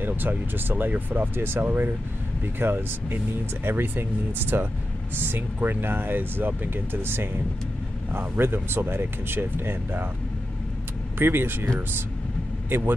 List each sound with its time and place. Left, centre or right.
0.0 s speech: right
11.1 s speech: right
12.6 s speech: right